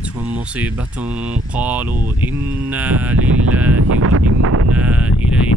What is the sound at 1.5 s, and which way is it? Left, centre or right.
Speech, centre.